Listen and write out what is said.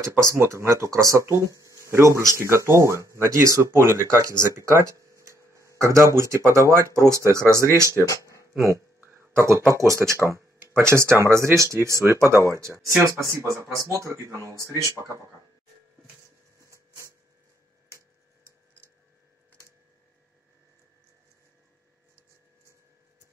Давайте посмотрим на эту красоту. Ребрышки готовы. Надеюсь, вы поняли, как их запекать. Когда будете подавать, просто их разрежьте, так вот по косточкам, по частям разрежьте и все, и подавайте. Всем спасибо за просмотр и до новых встреч. Пока-пока.